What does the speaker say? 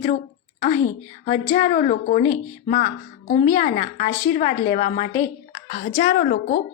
મિત્રો, અહીં હજારો લોકોને માં ઉમિયાના આશીર્વાદ લેવા માટે હજારો લોકો.